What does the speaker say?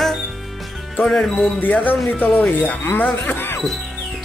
Con el Mundial de Ornitología. Madre.